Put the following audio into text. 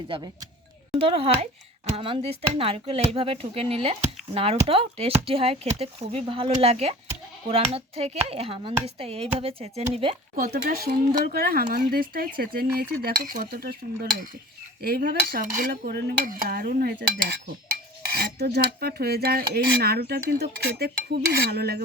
যাবে। সুন্দর হয় হামানদিস্তায় নারকেল এইভাবে ঠুকে নিলে নাড়ুটাও টেস্টি হয়, খেতে খুবই ভালো লাগে। কোরানোর থেকে হামানদিস্তায় এইভাবে ছেঁচে নিবে। কতটা সুন্দর করে হামানদিস্তায় ছেঁচে নিয়েছি, দেখো কতটা সুন্দর হয়েছে। এইভাবে সবগুলো করে নেব, দারুণ হয়েছে। দেখো এত ঝটপট হয়ে যায়। এই নাড়ুটা কিন্তু খেতে খুবই ভালো লাগে।